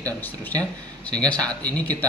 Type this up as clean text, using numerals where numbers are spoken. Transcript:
Dan seterusnya, sehingga saat ini kita